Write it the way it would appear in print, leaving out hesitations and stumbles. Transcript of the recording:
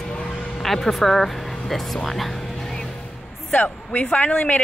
I prefer this one. So we finally made